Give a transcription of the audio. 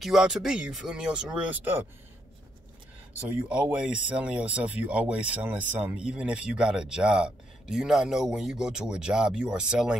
You out to be, you feel me, on some real stuff. So you always selling yourself, you always selling something, even if you got a job. Do you not know when you go to a job, you are selling